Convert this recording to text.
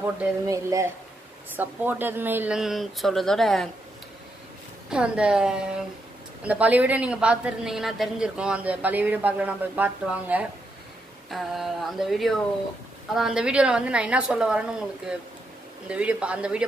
Support எதுவுமே இல்லை. Support எதுவுமே இல்லைன்னு சொல்கிறதோட அந்த பழைய வீடியோ நீங்கள் பார்த்துருந்தீங்கன்னா தெரிஞ்சிருக்கும். அந்த பழைய வீடியோ பார்க்கலன்னா போய் பார்த்துட்டு வாங்க. அந்த வீடியோ அதான் அந்த வீடியோவில் வந்து நான் என்ன சொல்ல வரேன்னு உங்களுக்கு அந்த வீடியோ.